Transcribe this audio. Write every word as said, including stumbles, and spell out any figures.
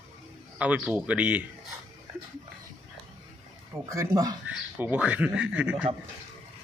เอาไปปลูกก็ดี ปลูกขึ้นบ่ ปลูกบ่ขึ้น บ่ครับ